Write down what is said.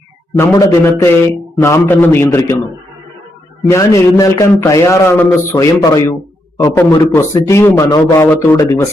നമ്മുടെ ദിനത്തെ നാം തന്നെ നിയന്ത്രിക്കുന്നു. ഞാൻ എഴുന്നേൽക്കാൻ തയ്യാറാണെന്ന് സ്വയം പറയൂ. ഒപ്പം ഒരു പോസിറ്റീവ് മനോഭാവത്തോടെ ദിവസം.